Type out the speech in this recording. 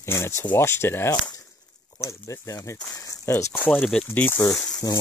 And it's washed it out quite a bit down here. That is quite a bit deeper than